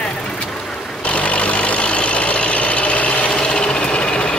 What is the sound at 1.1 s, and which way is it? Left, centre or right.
Vehicle, left.